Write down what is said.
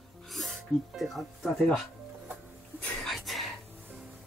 痛かった、手が。手が痛い。